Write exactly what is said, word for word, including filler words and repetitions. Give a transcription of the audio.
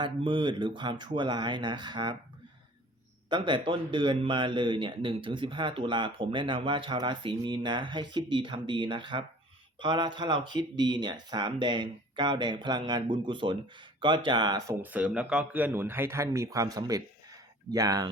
จมืดหรือความชั่วร้ายนะครับ ตั้งแต่ต้นเดือนมาเลยเนี่ยหนึ่งถึงสิบห้า ตุลาผมแนะนำว่าชาวราศีมีนนะ ให้คิดดีทำดีนะครับ เพราะถ้าเราคิดดีเนี่ยสามแดงเก้าแดงพลังงานบุญกุศล ก็จะส่งเสริมแล้วก็เกื้อหนุนให้ท่านมีความสำเร็จ อย่าง